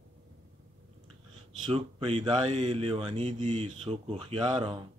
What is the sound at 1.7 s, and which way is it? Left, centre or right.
Speech, centre.